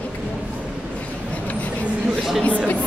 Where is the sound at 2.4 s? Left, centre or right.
Left.